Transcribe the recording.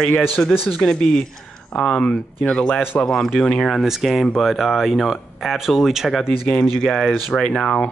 You guys, so this is going to be, you know, the last level I'm doing here on this game, but, you know, absolutely check out these games, you guys, right now.